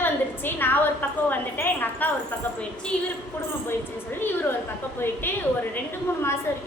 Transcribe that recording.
வந்துருச்சு. நான் ஒரு பக்கம் வந்துட்டேன், எங்கள் அக்கா ஒரு பக்கம் போயிடுச்சு, இவருக்கு குடும்பம் போயிடுச்சுன்னு சொல்லி இவர் ஒரு பக்கம் போயிட்டு ஒரு 2-3 மாதம் வரைக்கும்.